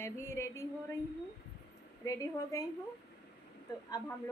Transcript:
मैं भी रेडी हो रही हूँ, रेडी हो गई हूँ। तो अब हम लोग।